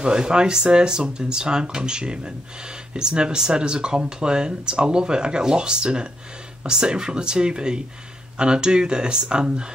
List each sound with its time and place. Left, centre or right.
0.0 s speech: centre